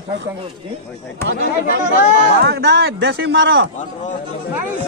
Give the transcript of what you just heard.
ବାଘ ନାଇଁ, ଦେଶୀ ମାର।